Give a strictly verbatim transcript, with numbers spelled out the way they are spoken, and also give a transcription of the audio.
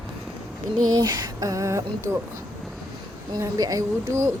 Ini uh, untuk mengambil air wuduk.